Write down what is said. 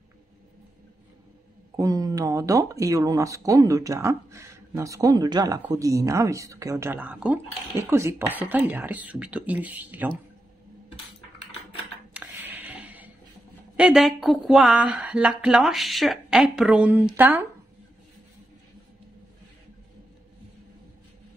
Con un nodo, io lo nascondo già la codina, visto che ho già l'ago, e così posso tagliare subito il filo. Ed ecco qua, la cloche è pronta.